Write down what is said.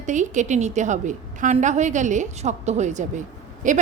কেটে নিতে হবে, ঠান্ডা হয়ে গেলে শক্ত হয়ে যাবে। এবার।